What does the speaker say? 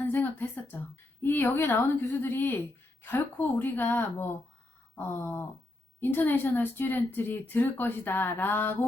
하는 생각도 했었죠. 이 여기에 나오는 교수들이 결코 우리가 뭐 international student들이 들을 것이다 라고.